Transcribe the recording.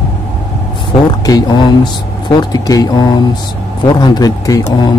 4K ohms, 40K ohms, 400K ohms.